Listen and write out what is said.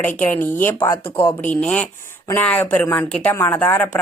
ஒப்படைக்கிறேன், நீயே பார்த்துக்கோ அப்படின்னு விநாயகர் பெருமான் கிட்ட மனதார.